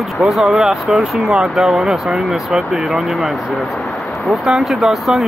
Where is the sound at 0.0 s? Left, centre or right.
Centre.